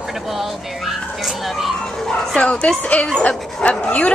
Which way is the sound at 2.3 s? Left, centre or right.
Left.